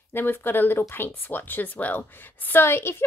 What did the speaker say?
Then we've got a little paint swatch as well. So if you're